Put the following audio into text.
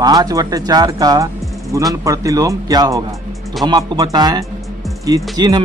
5/4 का गुणन प्रतिलोम क्या होगा? तो हम आपको बताएं कि चिन्ह।